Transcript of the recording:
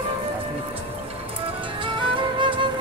(no speech)